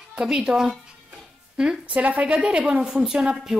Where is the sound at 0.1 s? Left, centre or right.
Centre.